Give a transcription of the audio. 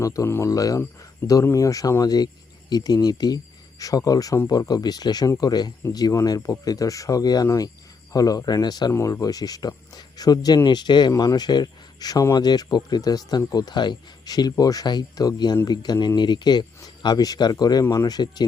নতুন মূল্যায়ন, ধর্মীয় সামাজিক রীতিনীতি সকল সম্পর্ক বিশ্লেষণ করে জীবনের প্রকৃত স্বজ্ঞানই হল রেনেসাঁর মূল বৈশিষ্ট্য। সূর্যের নিচে মানুষের সমাজের প্রকৃত স্থান কোথায়, শিল্প, সাহিত্য, জ্ঞান বিজ্ঞানের নিরিখে আবিষ্কার করে মানুষের।